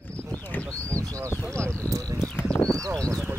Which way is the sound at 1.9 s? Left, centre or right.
Right.